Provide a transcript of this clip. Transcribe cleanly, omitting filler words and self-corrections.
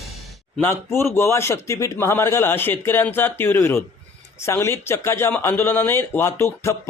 नागपूर गोवा शक्तीपीठ महामार्गाला शेतकऱ्यांचा तीव्र विरोध. सांगलीत चक्काजाम आंदोलनाने वाहतूक ठप्प.